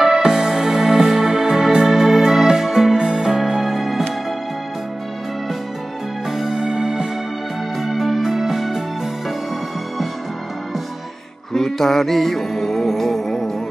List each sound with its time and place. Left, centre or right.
0.0 s music: centre
6.3 s music: centre
7.8 s music: centre
11.5 s music: centre